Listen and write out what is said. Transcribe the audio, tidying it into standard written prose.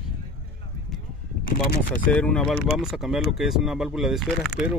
Vamos a hacer una válvula, vamos a cambiar lo que es una válvula de esfera, pero